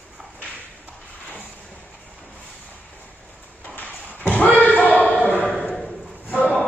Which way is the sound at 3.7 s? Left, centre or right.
Left.